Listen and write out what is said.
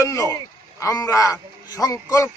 জন্য আমরা সংকল্প।